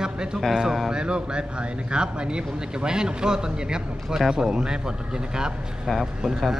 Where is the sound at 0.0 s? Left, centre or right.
Centre.